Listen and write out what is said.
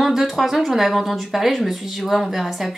2-3 ans que j'en avais entendu parler, je me suis dit ouais, on verra ça plus